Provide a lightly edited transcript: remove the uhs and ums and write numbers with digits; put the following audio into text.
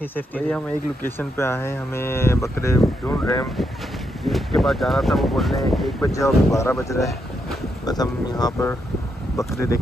भाई हम एक लोकेशन पे आए हैं, हमें बकरे ढूंढ रहे हैं। उसके बाद जाना था, वो बोल रहे हैं 1 बजे, अभी 12 बज रहे हैं। बस हम यहाँ पर बकरे देख।